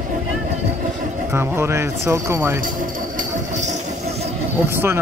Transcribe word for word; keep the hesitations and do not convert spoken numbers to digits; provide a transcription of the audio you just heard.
Tam hore je celkom aj obstojná.